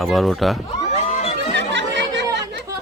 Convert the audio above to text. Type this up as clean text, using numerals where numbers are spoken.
আবার ওটা।